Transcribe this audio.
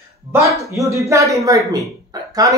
But you did not invite me. కానీ